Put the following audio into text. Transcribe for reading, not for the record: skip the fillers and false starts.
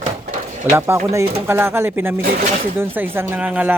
Wala pa ako naipong kalakal eh. Pinamigay ko kasi doon sa isang nangangalakal.